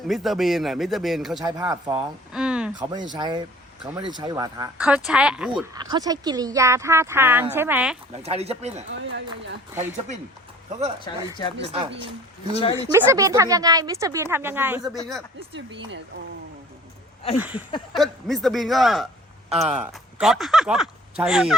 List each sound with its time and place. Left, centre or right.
0.1 s speech: centre
8.1 s speech: centre
8.9 s speech: right
11.1 s speech: centre
11.6 s speech: centre
12.5 s speech: centre
12.9 s speech: centre
17.3 s speech: centre